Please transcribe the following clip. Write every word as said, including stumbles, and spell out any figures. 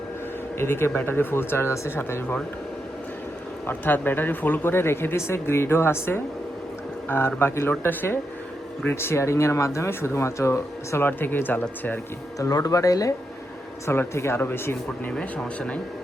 এদিকে battery full charge আছে সাতাশ ভোল্ট, অর্থাৎ ব্যাটারি ফুল করে রেখে দিছে, গ্রিডও আছে, আর বাকি লোডটা সে গ্রিড শেয়ারিংয়ের মাধ্যমে শুধুমাত্র সোলার থেকেই চালাচ্ছে আর কি। তো লোড বাড়াইলে সোলার থেকে আরও বেশি ইনপুট নেবে, সমস্যা নাই।